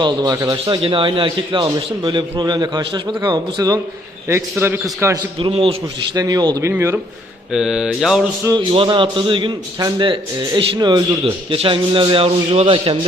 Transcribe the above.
Aldım arkadaşlar. Gene aynı erkekle almıştım. Böyle bir problemle karşılaşmadık ama bu sezon ekstra bir kıskançlık durumu oluşmuştu. İşte niye oldu bilmiyorum. Yavrusu yuvadan atladığı gün kendi eşini öldürdü. Geçen günlerde yavrumuz yuvadayken de